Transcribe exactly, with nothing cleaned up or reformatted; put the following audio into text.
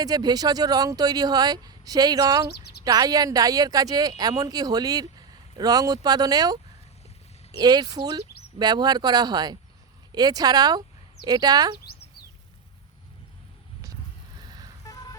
যে ভেষজ রং তৈরি হয়, সেই রং টাই অ্যান্ড ডাইয়ের কাজে, এমনকি হোলির রং উৎপাদনেও এর ফুল ব্যবহার করা হয়। এছাড়াও এটা।